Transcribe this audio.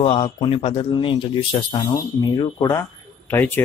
కొన్ని పద్ధతులని ఇంట్రడ్యూస్ చేస్తాను, మీరు కూడా ట్రై.